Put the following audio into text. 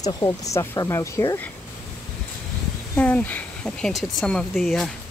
To hold the stuff from out here. And I painted some of the